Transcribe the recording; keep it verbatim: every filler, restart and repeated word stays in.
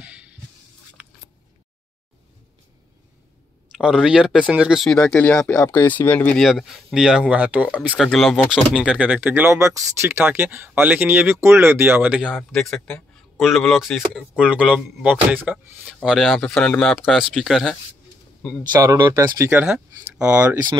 और rear passenger की सुविधा के लिए यहाँ पे आपका एसी वेंट भी दिया दिया हुआ है। तो अब इसका glove box opening करके देखते हैं। ग्लव बॉक्स ठीक ठाक है, और लेकिन ये भी कूल्ड दिया हुआ है, देखिए आप देख सकते हैं कोल्ड ब्लॉक्स इस cold glove box है इसका। और यहाँ पे फ्रंट में आपका स्पीकर है, चारों डोर पे स्पीकर है। और इसमें।